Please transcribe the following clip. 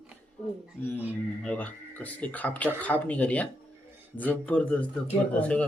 हे बघा कसली खापच्या खाप निघाली हा, जबरदस्त जबरदस्त. हे बघा.